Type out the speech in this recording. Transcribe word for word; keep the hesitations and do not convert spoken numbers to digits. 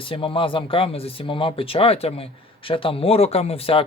Сімома замками, за сімома печатями, ще там мороками всякими.